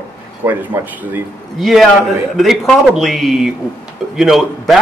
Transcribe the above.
quite as much to the Yeah, they probably, you know, back.